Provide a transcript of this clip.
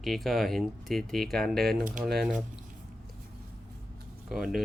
กี้ก็เห็นสถิติการเดินของเขาแล้วนะครับ ก็เดิน